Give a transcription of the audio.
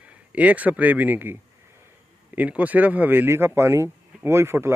एक स्प्रे भी नहीं की। इनको सिर्फ हवेली का पानी, वही फर्टिलाइज़र।